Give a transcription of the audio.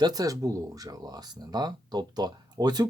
Та це ж було вже, власне, да? Тобто оцю